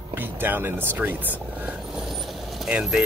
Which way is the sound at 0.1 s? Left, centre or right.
Right.